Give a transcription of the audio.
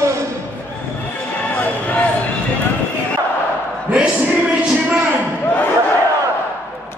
Nesimi Çimen.